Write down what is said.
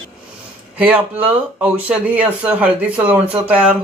हे आपलं औषधी असं हळदीचं लोणचं तयार.